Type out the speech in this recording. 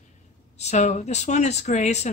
So this one is Grace, and